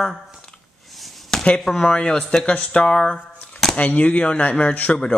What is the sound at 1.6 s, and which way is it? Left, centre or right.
Speech, centre.